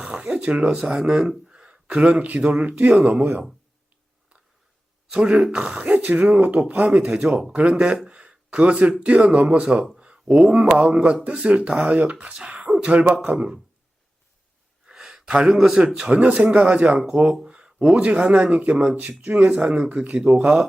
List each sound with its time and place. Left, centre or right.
0.0 s a sound: centre
0.9 s speech: centre
5.5 s speech: right
10.0 s a sound: right
10.8 s speech: centre
14.8 s gasp: centre
15.8 s speech: centre
17.4 s a sound: right
17.9 s speech: right